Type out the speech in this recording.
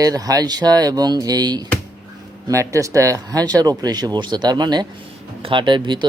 এর হাইসা এবং এই ম্যাট্রেসটা হাইসার ওপরে এসে বসছে, তার মানে খাটের ভিতর।